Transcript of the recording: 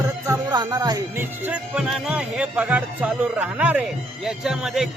चालू राहणार आहे. निश्चितपणानं हे बगाड चालू राहणार आहे. याच्यामध्ये.